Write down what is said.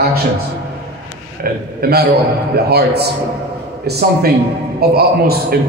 Actions. The matter of the hearts is something of utmost.